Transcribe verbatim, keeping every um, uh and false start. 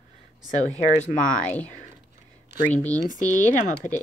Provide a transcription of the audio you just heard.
So here's my green bean seed. I'm gonna put it